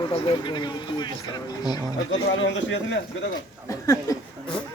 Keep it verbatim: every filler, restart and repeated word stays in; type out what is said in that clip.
কত আলু পঞ্চাশ টাকা।